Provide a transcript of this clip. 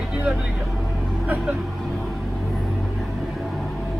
ചെയ്തോണ്ടിരിക്കുക.